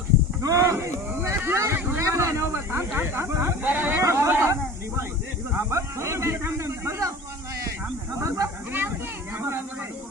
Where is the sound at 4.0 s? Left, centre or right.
Right.